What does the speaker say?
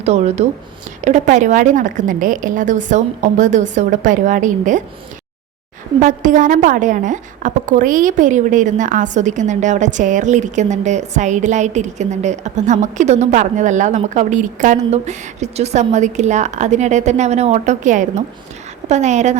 തൊഴുതു. ഇവിടെ പരിപാടി നടക്കുന്നുണ്ട്. എല്ലാ ദിവസവും 9 ദിവസവും ഇവിടെ പരിപാടിയുണ്ട്. ഭക്തിഗാനം പാടുകയാണ്. അപ്പോൾ കുറേ പേര് ഇവിടെ ഇരുന്ന് ആസ്വദിക്കുന്നുണ്ട്. അവിടെ ചെയറിലിരിക്കുന്നുണ്ട്, സൈഡിലായിട്ടിരിക്കുന്നുണ്ട്. അപ്പോൾ നമുക്കിതൊന്നും പറഞ്ഞതല്ല, നമുക്ക് അവിടെ ഇരിക്കാനൊന്നും റിച്ചു സമ്മതിക്കില്ല. അതിനിടെ തന്നെ അവന് ഓട്ടമൊക്കെ ആയിരുന്നു. അപ്പോൾ നേരെ.